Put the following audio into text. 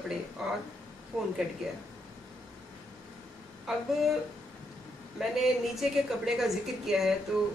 कपड़े, और phone cut गया। अब मैंने नीचे के कपड़े का जिक्र किया है तो।